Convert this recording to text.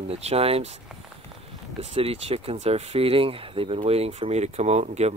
The chimes. The city chickens are feeding. They've been waiting for me to come out and give